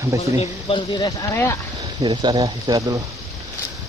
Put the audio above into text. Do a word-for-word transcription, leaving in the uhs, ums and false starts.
Sampai sini. Baru di rest area. Di rest area istirahat dulu.